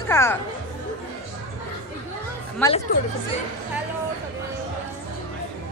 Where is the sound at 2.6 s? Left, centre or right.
Centre.